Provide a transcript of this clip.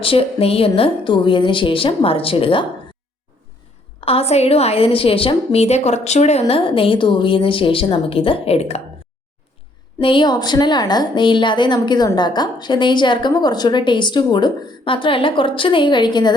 കുറച്ച് നെയ്യൊന്ന് തൂവിയതിന് ശേഷം മറിച്ചിടുക. ആ സൈഡും ആയതിനു ശേഷം മീതെ കുറച്ചുകൂടെ ഒന്ന് നെയ്യ് തൂവിയതിന് ശേഷം നമുക്കിത് എടുക്കാം. നെയ്യ് ഓപ്ഷണലാണ്, നെയ്യില്ലാതെ നമുക്കിത് ഉണ്ടാക്കാം. പക്ഷേ നെയ്യ് ചേർക്കുമ്പോൾ കുറച്ചുകൂടെ ടേസ്റ്റ് കൂടും. മാത്രമല്ല കുറച്ച് നെയ്യ് കഴിക്കുന്നത്.